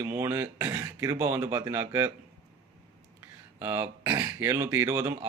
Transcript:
3, கிருபா வந்து பார்த்தீங்கன்னாக்க 720உம்.